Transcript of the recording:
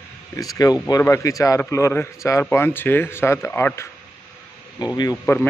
इसके ऊपर बाकी 4 फ्लोर है, 4 5 6 7 8, वो भी ऊपर में।